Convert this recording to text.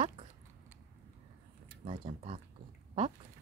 ック。まーちゃんパック。パック。